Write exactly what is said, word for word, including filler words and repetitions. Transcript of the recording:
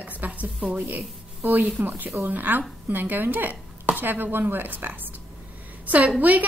Better for you. Or you can watch it all now and then go and do it, whichever one works best. So we're